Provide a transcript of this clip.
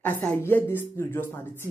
As I hear this news just now, the thing